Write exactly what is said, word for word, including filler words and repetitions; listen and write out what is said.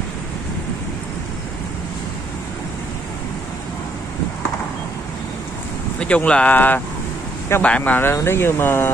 Nói chung là các bạn mà nếu như mà.